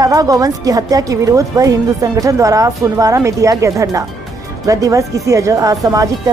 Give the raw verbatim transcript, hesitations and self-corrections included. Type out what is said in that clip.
ज्यादा गौवंश की हत्या के विरोध पर हिंदू संगठन द्वारा सुनवारा में दिया गया धरना। गत दिवस किसी असामाजिक।